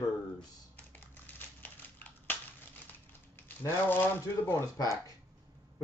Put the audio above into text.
Now on to the bonus pack.